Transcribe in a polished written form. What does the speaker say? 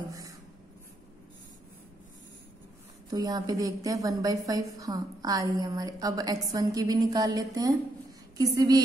तो यहाँ पे देखते हैं 1/5, हाँ आ रही है हमारे। अब x1 की भी निकाल लेते हैं। किसी भी।